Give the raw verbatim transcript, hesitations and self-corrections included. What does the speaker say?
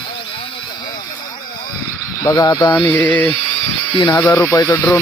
बघा, आता आम्ही हे तीन हजार रुपयाचं ड्रोन.